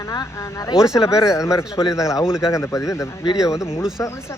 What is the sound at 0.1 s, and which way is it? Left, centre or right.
Speech, left.